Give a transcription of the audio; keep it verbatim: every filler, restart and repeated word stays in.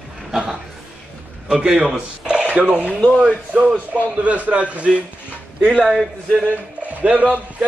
Haha. Oké jongens, ik heb nog nooit zo'n spannende wedstrijd gezien. Eli heeft er zin in. Devran, kijk.